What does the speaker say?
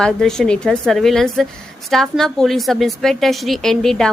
માર્ગદર્શન હેઠળ સર્વેલન્સ સ્ટાફના police sub inspector Shri ND.